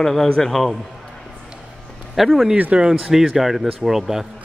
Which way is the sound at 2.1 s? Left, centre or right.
Centre.